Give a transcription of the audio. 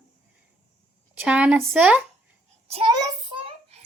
छान असं. छान असं.